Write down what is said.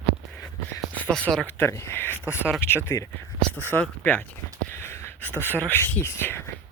143, 144, 145, 146.